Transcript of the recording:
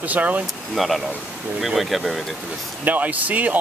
Necessarily? Not at all. We wake up every day to this. Now I see.